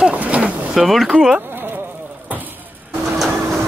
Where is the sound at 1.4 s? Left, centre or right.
Right.